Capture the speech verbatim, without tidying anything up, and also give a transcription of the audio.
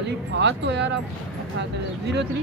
Fast हो यार आप। Zero three.